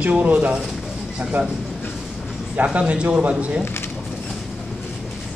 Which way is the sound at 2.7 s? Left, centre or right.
Right.